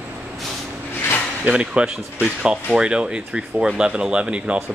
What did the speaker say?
If you have any questions, please call 480-834-1111. You can also